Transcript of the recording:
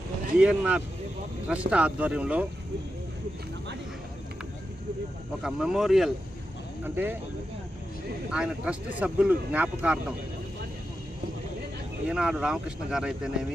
GNR trust ఆధ్వర్యంలో ఒక memorial, అంటే ఆయన ట్రస్ట్ సభ్యులు జ్ఞాపకార్థం ఈనాడు రామకృష్ణ గారు అయితేనేమి.